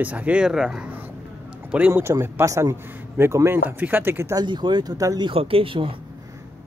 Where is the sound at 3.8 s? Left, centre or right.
Right.